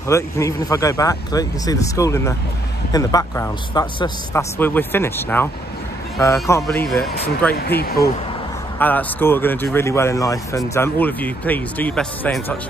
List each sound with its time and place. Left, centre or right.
0.1 s a man's voice: centre
7.5 s speech: left
8.7 s speech: centre